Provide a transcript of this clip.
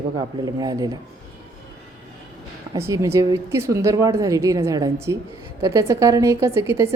बघा आपल्याला मिळालेला. अशी म्हणजे इतकी सुंदर वाढ झालेली आहे ना झाडांची. तर त्याचं कारण एकच आहे की त्याचं.